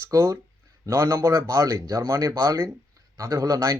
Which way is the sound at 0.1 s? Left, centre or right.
Right.